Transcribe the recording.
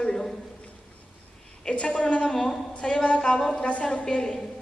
Esta corona de amor se ha llevado a cabo gracias a los fieles.